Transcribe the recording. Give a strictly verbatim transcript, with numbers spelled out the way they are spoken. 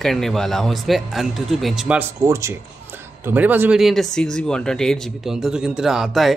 करने वाला हूँ इसमें AnTuTu benchmark score check. तो मेरे पास जो वेरिएंट है six G B one twenty eight G B, तो अंतुतु कितना आता है।